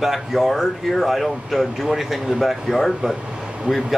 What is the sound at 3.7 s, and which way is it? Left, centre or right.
Speech, right.